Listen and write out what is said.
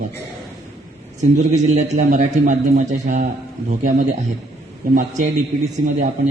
सिंधुदुर्ग जिल्ह्यातल्या मराठी माध्यमाच्या शाळा धोक्यामध्ये आहेत. मागच्या DPDCमध्ये आपण.